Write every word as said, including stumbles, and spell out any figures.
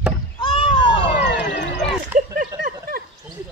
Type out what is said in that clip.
Oh!